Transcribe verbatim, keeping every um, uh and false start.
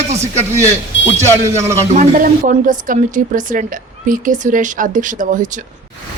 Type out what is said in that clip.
സെക്രട്ടറിയെ കുറ്റ്യാടിയിൽ ഞങ്ങൾ കണ്ടു. മണ്ഡലം Congress committee president P K Suresh അധ്യക്ഷത വഹിച്ചു.